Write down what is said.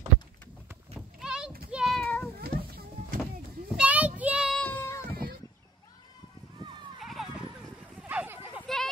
Thank you. Thank you.